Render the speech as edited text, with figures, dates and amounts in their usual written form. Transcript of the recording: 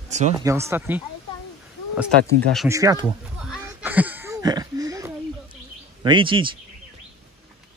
Co? Ja ostatni? Ostatni gaszą światło. No idź, idź.